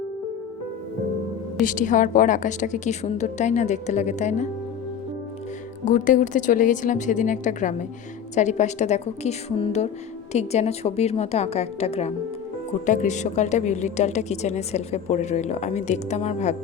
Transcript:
বৃষ্টি হওয়ার পর আকাশটাকে কি সুন্দরটাই না দেখতে লাগে, তাই না? ঘুরতে ঘুরতে চলে গেছিলাম সেদিন একটা গ্রামে। চারিপাশটা দেখো কি সুন্দর, ঠিক যেন ছবির মতো আঁকা একটা গ্রাম। গোটা গ্রীষ্মকালটা বিউলির ডালটা কিচেনের সেলফে পড়ে রইল। আমি দেখতাম আর ভাবতাম।